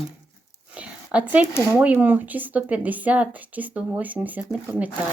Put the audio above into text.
А цей, по-моєму, чи 150, чи 180, не пам'ятаю.